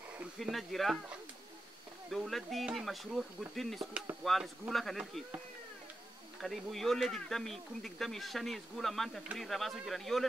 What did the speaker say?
Ulfinna jira. Dowladdiini mashruuc guddinni waan iskuula kan hirkiif. Karibu ijoollee 25,000 iskuula maanta firii irra baasuu jiran ijoollee.